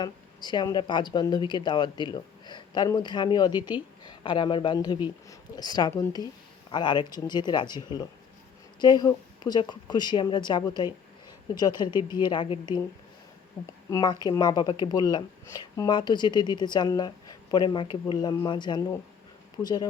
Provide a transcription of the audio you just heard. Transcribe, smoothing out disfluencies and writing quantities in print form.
সে আমরা পাঁচ বান্ধবীকে দাওয়াত দিল। তার মধ্যে আমি অদিতি আর আমার বান্ধবী শ্রাবন্তী আর আরেকজন যেতে রাজি হলো। যাই হোক, পূজা খুব খুশি, আমরা যাব। তাই যথারীতি বিয়ের আগের দিন মা বাবাকে বললাম, মা তো যেতে দিতে চান না। পরে মাকে বললাম, মা জানো পূজারা।